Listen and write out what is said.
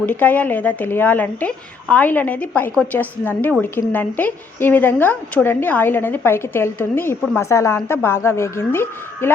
ఉడికాయా లేదా తెలియాలంటే ఆయిల్ అనేది పైకి వచ్చేస్తుందండి. ఉడికిందంటే ఈ విధంగా చూడండి, ఆయిల్ అనేది పైకి తేలుతుంది. ఇప్పుడు మసాలా అంతా బాగా వేగింది. ఇలా.